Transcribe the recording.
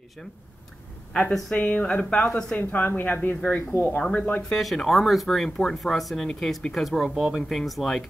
At about the same time, we have these very cool armored-like fish, and armor is very important for us in any case because we're evolving things like